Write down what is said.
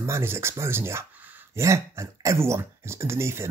Man is exposing you. Yeah? And everyone is underneath him.